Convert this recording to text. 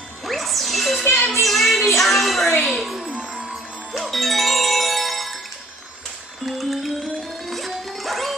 This is getting me really angry.